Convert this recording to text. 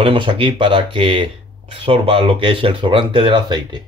Ponemos aquí para que absorba lo que es el sobrante del aceite.